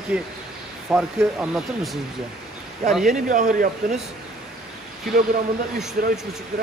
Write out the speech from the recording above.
Farkı anlatır mısınız bize? Yani yeni bir ahır yaptınız. Kilogramında 3 lira, 3,5 lira.